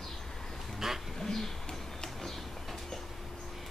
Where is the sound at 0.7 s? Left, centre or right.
Centre.